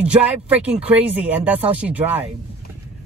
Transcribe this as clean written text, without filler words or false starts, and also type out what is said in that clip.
Drive freaking crazy, and that's how she drive.